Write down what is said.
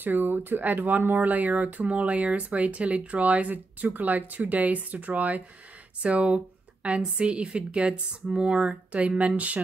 To add one more layer or two more layers, wait till it dries. It took like 2 days to dry. So, and see if it gets more dimension.